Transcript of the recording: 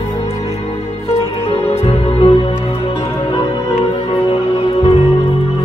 (no speech)